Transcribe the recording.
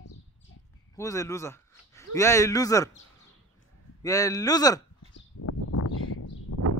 Who's a loser? You are a loser. You are a loser.